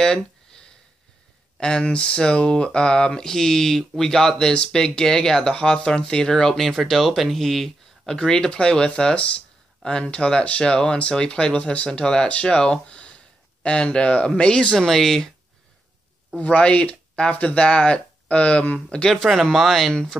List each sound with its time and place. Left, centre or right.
0.0 s a sound: centre
1.6 s speech: left
6.5 s speech: centre
8.5 s speech: left; by 15.3 s centre
16.3 s speech: left
19.2 s speech: centre
19.9 s speech: centre